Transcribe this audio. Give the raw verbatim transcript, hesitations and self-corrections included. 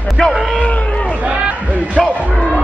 Go! Ready, go!